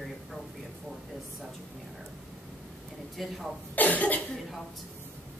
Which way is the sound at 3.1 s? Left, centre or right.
Centre.